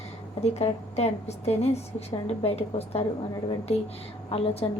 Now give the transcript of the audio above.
అది కరెక్టే అనిపిస్తేనే శిక్ష నుండి బయటకు వస్తారు అన్నటువంటి ఆలోచనలు.